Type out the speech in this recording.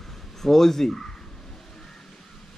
Fauci.